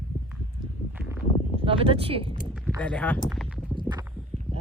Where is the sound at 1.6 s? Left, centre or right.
Centre.